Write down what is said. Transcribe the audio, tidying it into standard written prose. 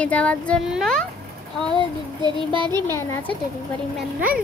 যাওয়ার জন্য আমাদের ডেলিভারি ম্যান আছে, ডেলিভারি ম্যানরা।